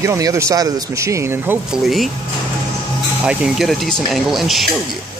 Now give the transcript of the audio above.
Get on the other side of this machine and hopefully I can get a decent angle and show you.